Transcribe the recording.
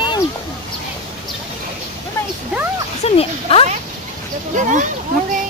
May isda. Saan ni? Ah? Yan, orange.